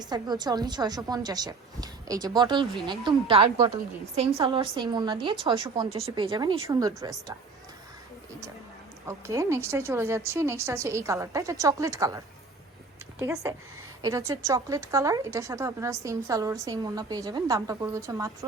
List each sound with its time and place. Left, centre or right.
0.0 s a woman's voice: centre
9.0 s a woman's voice: centre